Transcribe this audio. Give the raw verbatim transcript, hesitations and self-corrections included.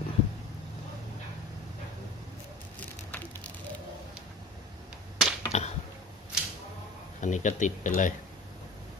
อันนี้ก็ติดไปเลย